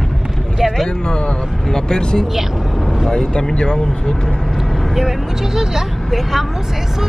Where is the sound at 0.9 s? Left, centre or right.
Left.